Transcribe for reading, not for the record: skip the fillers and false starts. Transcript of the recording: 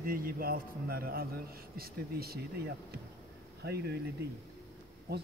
İstediği gibi altınları alır, istediği şeyi de yaptırır. Hayır, öyle değil. O